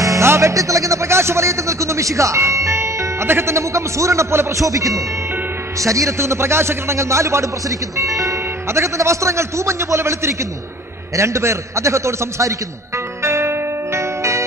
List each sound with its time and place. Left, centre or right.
0.0 s music: right
0.3 s a man's voice: right
13.2 s music: right